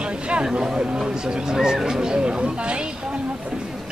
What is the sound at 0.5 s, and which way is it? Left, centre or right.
Speech, right.